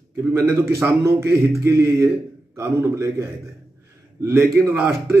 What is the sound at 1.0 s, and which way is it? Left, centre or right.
A man's voice, right.